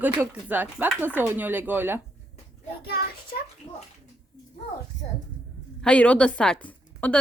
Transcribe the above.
Lego çok güzel. Bak nasıl oynuyor Lego'yla. Peki ahşap bu. Bu olsun. Hayır, o da sert. O da